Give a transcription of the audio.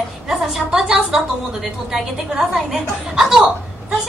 皆さんシャッターチャンスだと思うので撮ってあげてくださいね。あと私。